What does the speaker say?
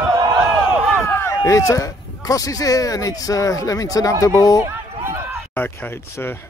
It's crosses here and it's Leamington up the ball. Okay, it's